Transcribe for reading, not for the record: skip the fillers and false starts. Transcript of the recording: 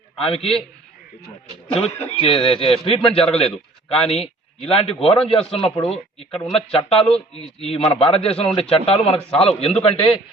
ఆమెకి ట్రీట్మెంట్ జరగలేదు. కానీ ఇలాంటి ఘోరం చేస్తున్నప్పుడు ఇక్కడ ఉన్న చట్టాలు, ఈ మన భారతదేశంలో ఉండే చట్టాలు మనకు చాలవు. ఎందుకంటే